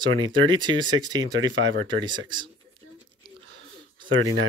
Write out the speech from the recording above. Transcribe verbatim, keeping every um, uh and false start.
So we need thirty-two, sixteen, thirty-five, or thirty-six. thirty-nine.